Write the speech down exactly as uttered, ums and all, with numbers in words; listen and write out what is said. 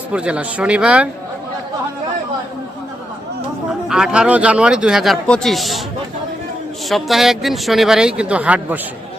দিনাজপুর জেলা। শনিবার আঠারো জানুয়ারি দুই হাজার পঁচিশ, সপ্তাহে একদিন শনিবারেই কিন্তু হাট বসে।